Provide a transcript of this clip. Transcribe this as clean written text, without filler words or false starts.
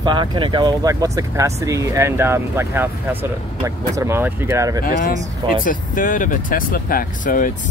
Far can it go? Like, what's the capacity and like how sort of like what sort of mileage do you get out of it? Distance wise? It's a third of a Tesla pack, so it's